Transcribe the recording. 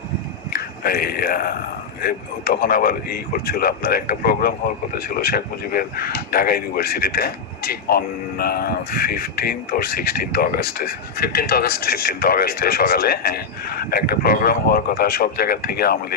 এই তখন আবার ই করছিল, আপনার একটা প্রোগ্রাম হওয়ার কথা ছিল শেখ মুজিবের ঢাকা ইউনিভার্সিটিতে on 15th or 16th অগাস্টে। 15th August. 15th অগাস্টে সকালে, হ্যাঁ, একটা প্রোগ্রাম হওয়ার কথা। সব জায়গা থেকে আওয়ামী লীগ।